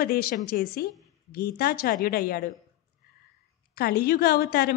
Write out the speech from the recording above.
ఉపదేశం చేసి గీతాచార్యుడయ్యాడు. కలియుగ అవతారం.